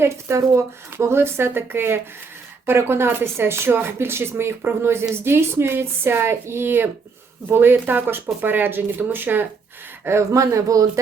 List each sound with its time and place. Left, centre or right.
0.0 s speech: right
10.1 s speech: right